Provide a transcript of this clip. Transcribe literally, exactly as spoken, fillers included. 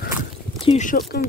Two shotgun.